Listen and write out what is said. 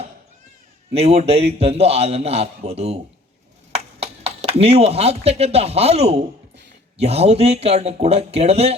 ನೀವು ಡೈರಿಗೆ ತಂದು ಹಾಲನ್ನು ಹಾಕ್ಬೋದು. ನೀವು ಹಾಕ್ತಕ್ಕಂಥ ಹಾಲು ಯಾವುದೇ ಕಾರಣಕ್ಕೂ ಕೂಡ ಕೆಡದೆ.